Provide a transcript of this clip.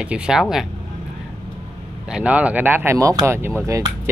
2,6 triệu nha. Tại nó là cái đát 21 thôi, nhưng mà cái